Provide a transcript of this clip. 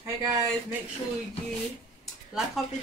Hey guys, make sure you like our video.